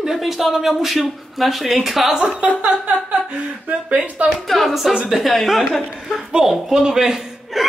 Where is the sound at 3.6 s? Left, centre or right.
Right.